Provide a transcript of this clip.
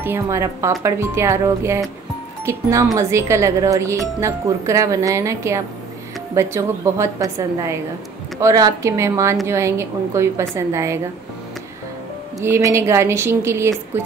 हमारा पापड़ भी तैयार हो गया है। कितना मज़े का लग रहा है और ये इतना कुरकुरा बना है ना कि आप बच्चों को बहुत पसंद आएगा और आपके मेहमान जो आएंगे उनको भी पसंद आएगा। ये मैंने गार्निशिंग के लिए कुछ।